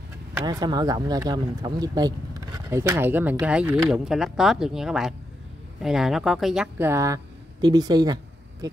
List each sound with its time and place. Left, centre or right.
0.4 s speech: centre